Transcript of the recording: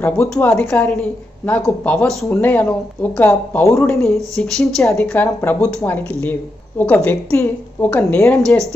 ప్రభుత్వ అధికారిని నాకు పవర్స్ ఉన్నాయనో ఒక పౌరుడిని శిక్షించే అధికారం ప్రభుత్వానికి లేదు. ఒక వ్యక్తి ఒక నేరం చేస్తే.